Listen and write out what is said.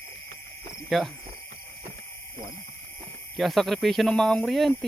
Kaya sakripisyo ng mga kuryente.